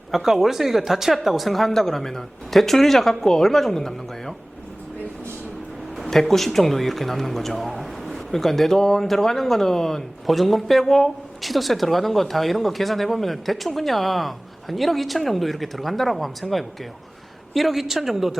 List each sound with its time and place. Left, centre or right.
0.1 s speech: centre
6.1 s speech: centre
10.2 s speech: centre